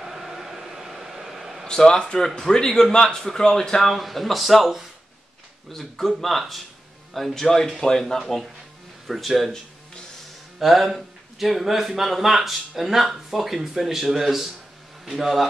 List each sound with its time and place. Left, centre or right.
0.0 s a sound: centre
1.7 s a man's voice: centre
3.9 s speech: centre
7.3 s a man's voice: centre
9.0 s speech: centre
10.6 s speech: centre